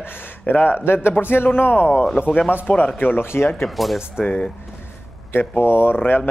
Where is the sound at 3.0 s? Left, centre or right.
Left.